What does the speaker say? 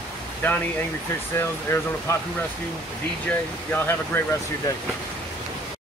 Donnie, Angry Fish Sales, Arizona Pacu Rescue, DJ. Y'all have a great rest of your day.